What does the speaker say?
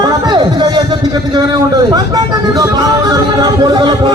తిక్క చేస్తే తిక్క తిక్కగానే ఉంటది. ఇంకా బాగా జరిగిందిరా పోలీసుల.